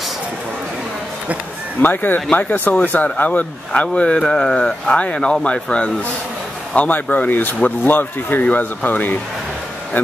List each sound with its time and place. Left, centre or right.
1.8 s speech: left